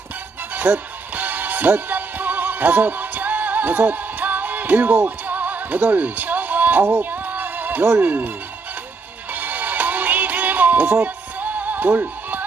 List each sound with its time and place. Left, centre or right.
0.5 s music: right
8.0 s speech: right
9.3 s music: right